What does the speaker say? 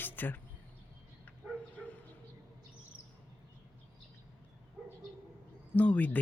Новий день.